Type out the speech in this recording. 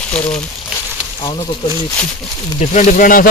करून हांव नको कसली डिफरंट डिफरंट आसा.